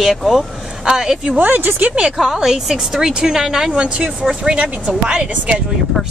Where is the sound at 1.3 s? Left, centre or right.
Right.